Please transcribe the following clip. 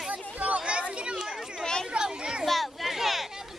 Let's get a marker, but we can't.